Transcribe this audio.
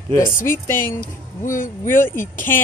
The sweet thing, we'll eat candy.